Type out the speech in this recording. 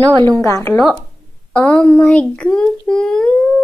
Allungarlo. Oh my God.